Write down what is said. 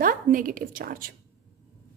The negative charge.